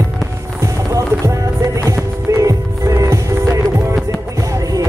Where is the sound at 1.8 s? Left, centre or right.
Right.